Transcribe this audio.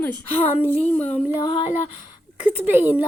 Hamileyim hamile hala kıt beyinli.